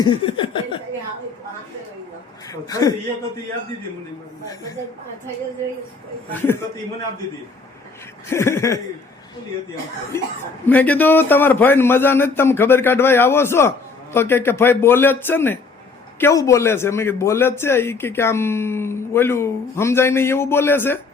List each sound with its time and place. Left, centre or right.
0.0 s a sound: centre
2.5 s a man's voice: centre
8.3 s a man's voice: centre
10.7 s a man's voice: centre